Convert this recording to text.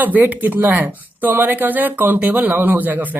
Wait कितना है, तो हमारा क्या हो जाएगा, काउंटेबल नाउन हो जाएगा फ्रेंड।